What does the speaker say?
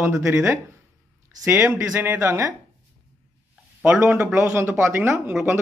வந்து தெரியுது. சேம் டிசைனே தாங்க. பல்லு அண்டு ப்ளவுஸ் வந்து பார்த்தீங்கன்னா உங்களுக்கு வந்து.